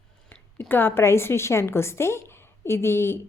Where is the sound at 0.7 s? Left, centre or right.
Left.